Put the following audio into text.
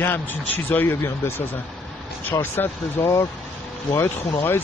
یه همچین چیزایی رو بیان بسازن. 400,000 واحد خونه های.